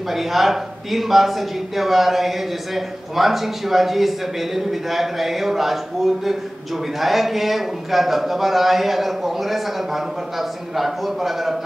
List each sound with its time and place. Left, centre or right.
0.1 s a man's voice: centre